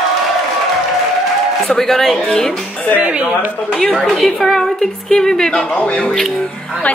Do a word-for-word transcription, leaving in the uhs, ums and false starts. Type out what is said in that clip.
So we're gonna eat. Baby, you cooking for our Thanksgiving, baby. Não, não eu, ele.